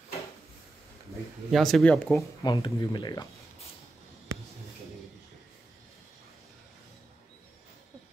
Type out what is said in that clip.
यहाँ से भी आपको माउंटेन व्यू मिलेगा।